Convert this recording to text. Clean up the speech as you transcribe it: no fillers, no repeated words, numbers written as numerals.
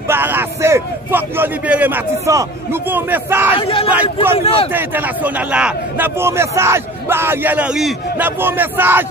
Anbarase, fòk yo libere Matisan. Nou voye yon mesaj bay kominote entènasyonal la. N ap voye yon mesaj bay Ariel Henry. N ap voye yon mesaj.